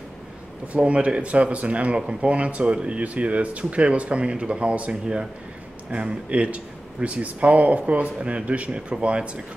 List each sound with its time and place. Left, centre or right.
0.7 s speech: right